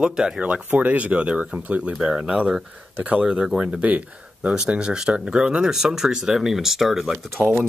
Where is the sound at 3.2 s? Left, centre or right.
Centre.